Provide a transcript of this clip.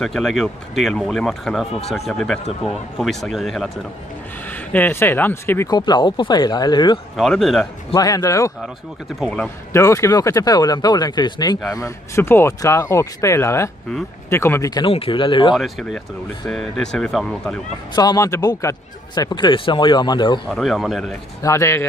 Försöka lägga upp delmål i matcherna för att försöka bli bättre på vissa grejer hela tiden. Sedan ska vi koppla av på fredag, eller hur? Ja, det blir det. Vad händer då? Ja, då ska vi åka till Polen. Då ska vi åka till Polen, Polenkryssning. Jajamän. Supportrar och spelare. Det kommer bli kanonkul, eller hur? Ja, det ska bli jätteroligt. Det ser vi fram emot allihopa. Så har man inte bokat sig på kryssen, vad gör man då? Ja, då gör man det direkt. Ja, det är